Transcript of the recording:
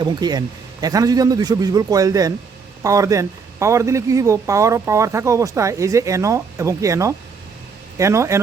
এবং কি এন। এখানে যদি আপনি 220 ভোল্ট কয়েল দেন, পাওয়ার দেন, পাওয়ার দিলে কী হইব? পাওয়ার থাকা অবস্থায় এই যে এনও এবং কি NO, NO, N.